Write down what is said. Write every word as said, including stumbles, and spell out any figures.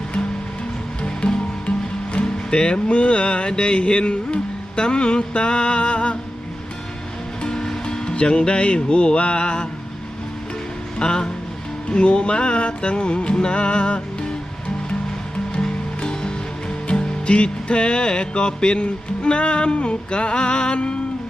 แต่เมื่อได้เห็นตำตา จังได้หูว่า อ้ายโง่มาตั้งนาน ที่แท้ก็เป็นน้ำกัน